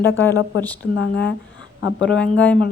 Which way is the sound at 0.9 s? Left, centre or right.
Left.